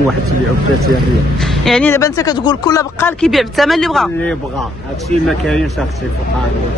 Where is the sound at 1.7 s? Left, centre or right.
Centre.